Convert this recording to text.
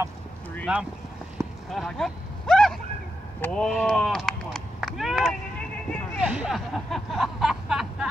Нам. О!